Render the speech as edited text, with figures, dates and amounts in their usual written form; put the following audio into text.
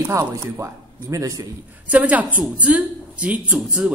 泡微血管里面的血液，这边叫组织及组织。